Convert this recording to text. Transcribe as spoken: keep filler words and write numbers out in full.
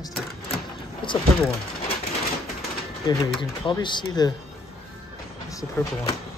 What's the purple one? Here, here, you can probably see the, what's the purple one?